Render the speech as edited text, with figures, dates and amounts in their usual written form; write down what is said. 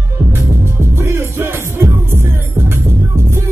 We the best music.